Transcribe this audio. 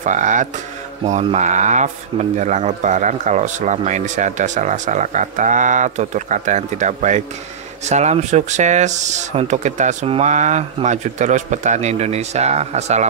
Mohon maaf menjelang Lebaran kalau selama ini saya ada salah-salah kata, tutur kata yang tidak baik. Salam sukses untuk kita semua, maju terus petani Indonesia.